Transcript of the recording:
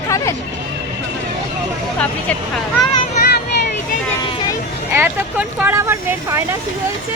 খাবেন? পাপড়ি চাট খাবেন। এতক্ষণ পর আমার মেয়ের বায়না শুরু হয়েছে।